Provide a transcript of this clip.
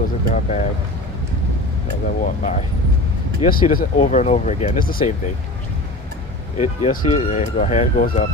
Goes into her bag as I walk by. You'll see this over and over again. It's the same thing. You'll see it, her hand goes up.